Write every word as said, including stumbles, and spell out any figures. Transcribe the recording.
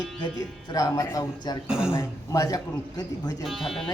कधीच रामाचा उच्चार केला नाही, माझ्याकडून कधी भजन झालं नाही.